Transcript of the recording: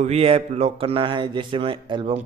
भी app lock करना है, जैसे मैं एल्बम।